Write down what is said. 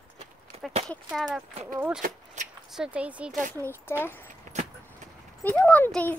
But kick that out the road so Daisy doesn't eat it. We don't want Daisy.